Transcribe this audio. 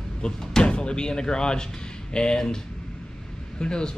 Will definitely be in the garage, and who knows.